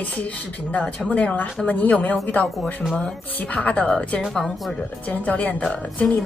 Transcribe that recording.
这期视频的全部内容啦。那么你有没有遇到过什么奇葩的健身房或者健身教练的经历呢？